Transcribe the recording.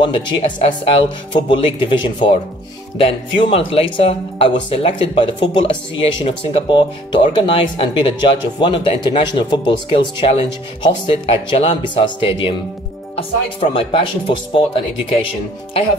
Won the GSSL Football League Division 4. Then, few months later, I was selected by the Football Association of Singapore to organize and be the judge of one of the International Football Skills Challenge hosted at Jalan Besar Stadium. Aside from my passion for sport and education, I have